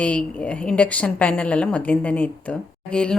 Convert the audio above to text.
ಈ induction panel ಎಲ್ಲ ಮೊದಲಿಂದನೇ ಇತ್ತು. ಹಾಗೆ ಇಲ್ಲಿ.